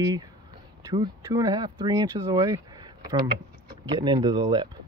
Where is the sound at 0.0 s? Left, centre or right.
Centre.